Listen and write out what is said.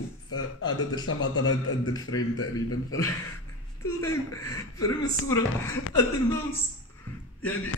فقعدت الشمعة طلعت قد ال frame تقريبا. تخيل frame الصورة قد الماوس يعني.